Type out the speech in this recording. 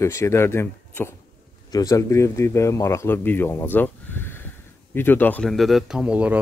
Tövsiyə edərdim. Çox gözəl bir evdir və maraqlı video olacaq. Video daxilində də tam olaraq.